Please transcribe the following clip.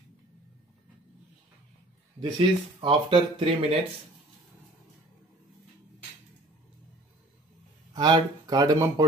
This is after 3 minutes. Add cardamom powder.